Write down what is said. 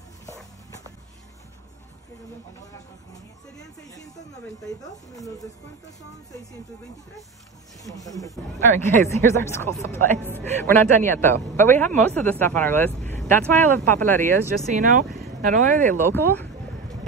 Serían 692 menos descuento son 623. All right, guys, here's our school supplies. We're not done yet though, but we have most of the stuff on our list. That's why I love Papelerias, just so you know. Not only are they local,